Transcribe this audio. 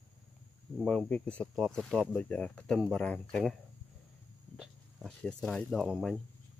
មើលវាគឺស្រទាប់ស្រទាប់ដូចខ្ទឹមបារាំងអញ្ចឹងណាអធិស្ឋានដកមកមិញ។